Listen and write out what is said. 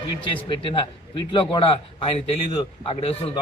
Tweet చేసి పెట్టిన ట్వీట్లో కూడా ఆయన తెలీదు అక్కడ వేస్తున్న.